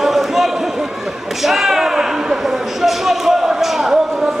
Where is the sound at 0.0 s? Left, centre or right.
Centre.